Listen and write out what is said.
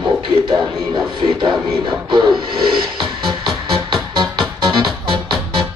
Ketamina, anfetamina, bombe.